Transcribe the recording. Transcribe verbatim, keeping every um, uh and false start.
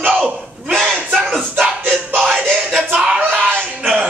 No, man, trying to stop this boy there. That's all right.